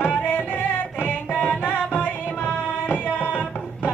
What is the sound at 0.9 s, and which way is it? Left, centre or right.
Music, left.